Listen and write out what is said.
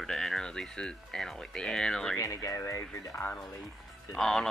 The analysis, We're gonna go over the analysis today.